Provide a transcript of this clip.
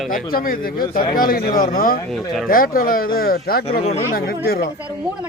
தற்சமயத்துக்கு தற்காலிக நிவாரணம் டிராக்டரில் கொண்டு வந்து நாங்கள் நிறுத்திடுறோம்.